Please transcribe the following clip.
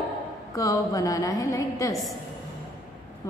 Curve बनाना है like this.